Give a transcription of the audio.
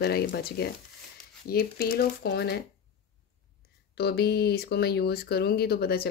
ये बच गया। ये पील ऑफ कॉर्न है, तो अभी इसको मैं यूज़ करूँगी तो पता चल।